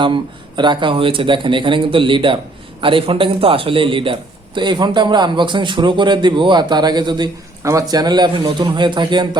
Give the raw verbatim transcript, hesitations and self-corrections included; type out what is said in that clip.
নাম রাখা হয়েছে। দেখেন, এখানে কিন্তু লিডার, আর এই ফোনটা কিন্তু আসলেই লিডার। তো এই ফোনটা আমরা আনবক্সিং শুরু করে দিব। আর তার আগে যদি আমার চ্যানেলে আপনি নতুন হয়ে থাকেন।